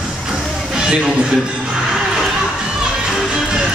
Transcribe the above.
Pind nummer 5.